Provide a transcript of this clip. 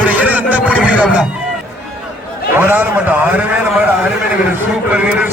இந்த புடி பிடிக்கிறாப்ல. ஒரு ஆள் மட்டும். அருமையான மாடு, அருமையான வீரர், சூப்பர் வீரர்.